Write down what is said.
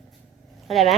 เข้าใจไหม